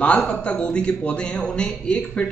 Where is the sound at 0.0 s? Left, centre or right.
Left.